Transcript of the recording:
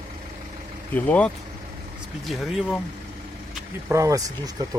Пілот з підігрівом і права сідушка.